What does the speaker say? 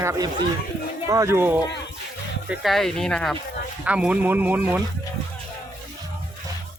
ครับ FC ก็อยู่ ใกล้ๆนี้นะครับอ่ะหมุนหมุนหมุนหมุน